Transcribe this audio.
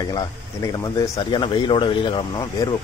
ஓகேங்களா? இன்றைக்கி நம்ம வந்து சரியான வெயிலோட வெளியில் கிளம்பணும். வேர்வை.